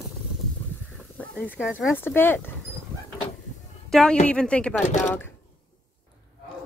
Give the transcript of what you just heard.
Let these guys rest a bit. Don't you even think about it, dog.